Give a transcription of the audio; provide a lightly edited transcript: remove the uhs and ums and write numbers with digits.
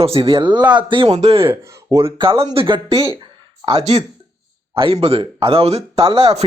இது எல்லாத்தையும் வந்து ஒரு கலந்து கட்டி அஜித் 50, அதாவது தல.